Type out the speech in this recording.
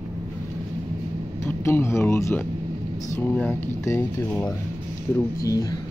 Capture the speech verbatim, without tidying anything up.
Putenhölze. Jsou nějaký ty, ty vole, krutí.